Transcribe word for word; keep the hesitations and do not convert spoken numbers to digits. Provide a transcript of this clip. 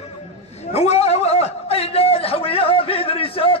هو هو إلا الحوية في دريسات.